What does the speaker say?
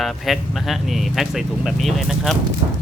แพ็คนะฮะนี่แพ็คใส่ถุงแบบนี้เลยนะครับ